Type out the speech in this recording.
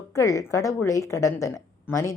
சொற்கள் கடவுளை கடந்தன. மனித.